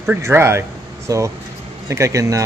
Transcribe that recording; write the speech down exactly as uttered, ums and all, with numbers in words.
Pretty dry, so I think I can uh,